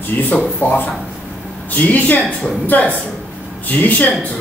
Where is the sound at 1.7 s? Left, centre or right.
Left.